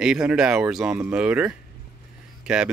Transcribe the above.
800 hours on the motor. Cabin.